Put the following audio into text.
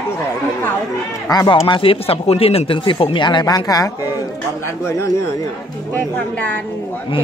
บอกมาสิสรรพคุณที่1 ถึง 16มีอะไรบ้างคะ ความดันด้วยเนาะเนี่ย แก้ความดัน